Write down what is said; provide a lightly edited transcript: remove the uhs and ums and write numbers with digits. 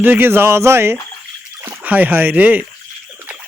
দিকে যাওয়া যায়, হায় হায় রে।